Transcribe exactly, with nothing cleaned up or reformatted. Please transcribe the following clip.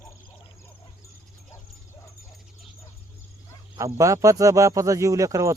बापाचा बापाचा जीव लेकरा.